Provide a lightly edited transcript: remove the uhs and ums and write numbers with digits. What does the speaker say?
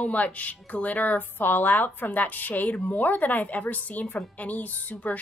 Much glitter fallout from that shade, more than I've ever seen from any super